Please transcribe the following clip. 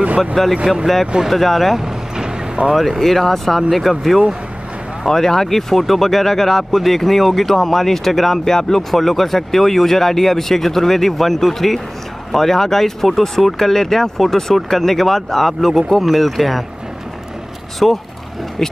बादल एकदम ब्लैक होता जा रहा है। और ये रहा सामने का व्यू। और यहाँ की फ़ोटो वगैरह अगर आपको देखनी होगी तो हमारे इंस्टाग्राम पे आप लोग फॉलो कर सकते हो, यूज़र आईडी अभिषेक चतुर्वेदी 123। और यहाँ guys photo shoot कर लेते हैं, फ़ोटो शूट करने के बाद आप लोगों को मिलते हैं। सो।